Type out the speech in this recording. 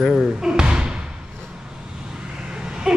Sir.